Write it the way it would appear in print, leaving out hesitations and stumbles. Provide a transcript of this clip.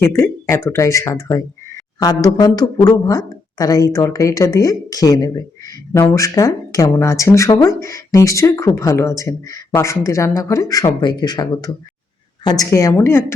খেতে এতটাই স্বাদ হয়। আদ্যপান্ত পুরো ভাত তারা এই তরকারিটা দিয়ে খেয়ে নেবে। নমস্কার, কেমন আছেন সবাই? নিশ্চয়ই খুব ভালো আছেন। বাসন্তী রান্নাঘরে সবাইকে স্বাগত। আজকে এমনই একটা